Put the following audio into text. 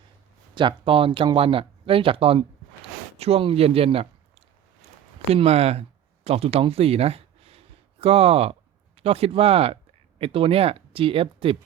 จากตอนกลางวันอ่ะได้จากตอน ช่วงเย็นๆอ่ะ ขึ้นมา 2.24 นะ ก็คิดว่าไอตัวเนี้ย GF10